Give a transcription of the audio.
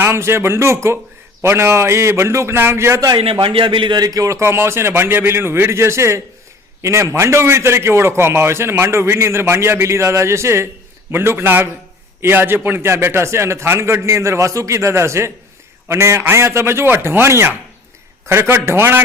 નામ છે બંદૂક, પણ એ બંદૂક નાગ જે હતા એને બાંડિયાબેલી તરીકે ઓળખવામાં આવશે અને બાંડિયાબેલીનું વીડ જે છે એને માંડવ વીડ તરીકે ઓળખવામાં આવે છે. અને માંડવ વીડની અંદર બાંડિયાબેલી દાદા જે છે બંદૂક નાગ એ આજે પણ ત્યાં બેઠા છે. અને થાનગઢની અંદર વાસુકી દાદા છે. અને અહીંયા તમે જુઓ ઢવાણિયા, ખરેખર ઢવાણા.